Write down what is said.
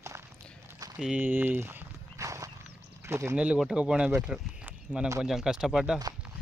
ఈ 2 నెలలు కొట్టకపోవడమే బెటర్. మనం కొంచెం కష్టపడ్డా.